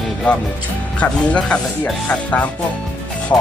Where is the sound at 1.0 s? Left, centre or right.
Centre.